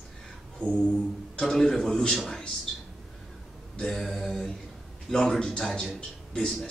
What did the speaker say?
who totally revolutionized the laundry detergent business.